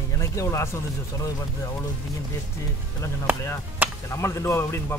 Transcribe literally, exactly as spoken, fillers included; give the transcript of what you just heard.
எனக்கே அவ்வளோ ஆசை வந்துருச்சு சொல்கிறத பார்த்து, அவ்வளோ திங்கன் டேஸ்ட்டு எல்லாம் சொன்னாப்லையா. சரி நம்மளும் திண்டு எப்படின்னு.